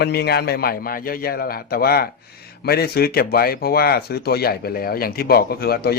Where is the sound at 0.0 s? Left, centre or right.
Left.